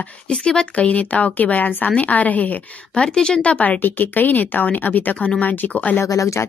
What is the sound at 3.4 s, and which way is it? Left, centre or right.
Speech, left.